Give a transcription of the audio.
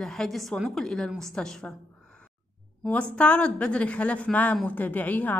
الحادث ونقل إلى المستشفى. واستعرض بدر خلف مع متابعيه.